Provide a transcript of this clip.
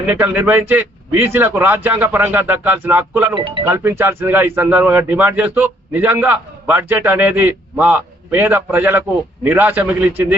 ఎన్నికలు నిర్వహించి బీసీలకు రాజ్యాంగ పరంగా దక్కాల్సిన హక్కులను కల్పించాల్సిందిగా ఈ సందర్భంగా డిమాండ్ చేస్తూ, నిజంగా బడ్జెట్ అనేది మా పేద ప్రజలకు నిరాశ మిగిలించింది.